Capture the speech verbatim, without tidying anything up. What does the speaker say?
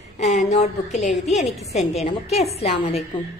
നോട്ട്ബുക്കിൽ എഴുതി എനിക്ക് സെൻഡ് ചെയ്യണം. ഓക്കെ, അസ്സലാമു അലൈക്കും.